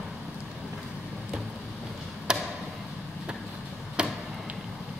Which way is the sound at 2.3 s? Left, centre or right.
Centre.